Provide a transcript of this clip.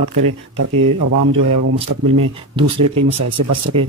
करे ताकि अवाम जो है वो मुस्तकबिल में दूसरे कई मसाइल से बच सके।